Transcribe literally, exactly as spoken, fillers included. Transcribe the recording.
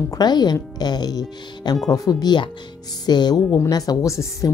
Nkwadaa yɛ ɛɛ nkurɔfo bi a sɛ wowɔ mu na sɛ wosesa.